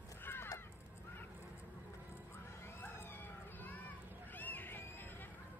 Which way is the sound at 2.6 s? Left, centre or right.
Left.